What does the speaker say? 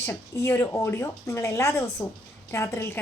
ഈ ഒരു ഓഡിയോ നിങ്ങൾ എല്ലാ ദിവസവും രാത്രിയിൽ.